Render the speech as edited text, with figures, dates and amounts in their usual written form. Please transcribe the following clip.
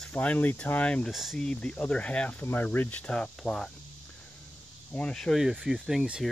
It's finally time to seed the other half of my ridgetop plot. I want to show you a few things here.